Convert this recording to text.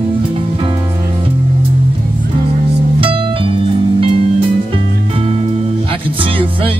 I can see your face.